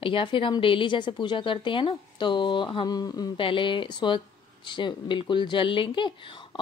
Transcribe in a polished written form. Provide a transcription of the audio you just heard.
या फिर हम डेली जैसे पूजा करते हैं ना, तो हम पहले स्वच्छ बिल्कुल जल लेंगे।